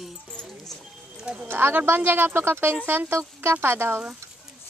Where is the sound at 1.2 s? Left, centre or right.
Centre.